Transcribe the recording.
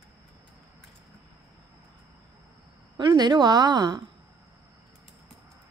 얼른 내려와.